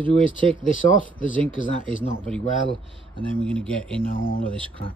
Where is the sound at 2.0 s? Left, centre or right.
Centre.